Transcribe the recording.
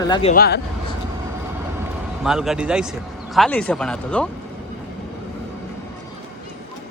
લાગે વાર. માલગાડી જાય છે, ખાલી છે પણ આ તો જો.